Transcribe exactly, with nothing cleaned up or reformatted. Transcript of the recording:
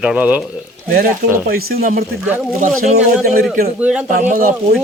ആണോ അതോ? നേരെയൊക്കെയുള്ള പൈസ നമ്മളത്തില്ല. വർഷങ്ങളോളം ഞങ്ങൾ ഇരിക്കണം. അമ്മ ദാ പോയി.